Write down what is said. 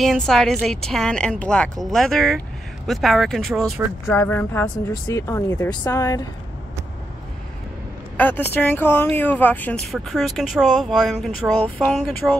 The inside is a tan and black leather with power controls for driver and passenger seat on either side. At the steering column, you have options for cruise control, volume control, phone control,